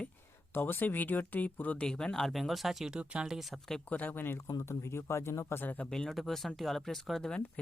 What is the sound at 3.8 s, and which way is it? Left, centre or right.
Speech, left.